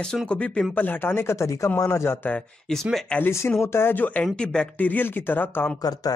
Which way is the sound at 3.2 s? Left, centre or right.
Left.